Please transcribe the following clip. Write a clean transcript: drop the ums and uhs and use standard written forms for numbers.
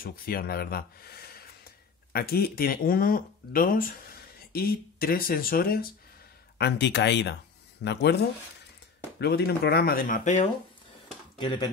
Succión, la verdad. Aquí tiene 1, 2 y 3 sensores anticaída, ¿de acuerdo? Luego tiene un programa de mapeo que le permite